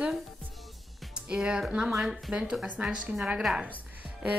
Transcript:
Ir, na, man bent jau asmeniškai nėra gražūs.